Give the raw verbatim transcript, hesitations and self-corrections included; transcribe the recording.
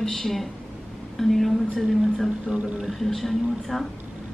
שאני לא מוצאת במצב טוב ובמחיר שאני רוצה.